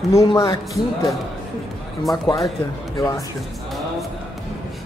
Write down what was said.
Numa quinta, numa quarta, eu acho.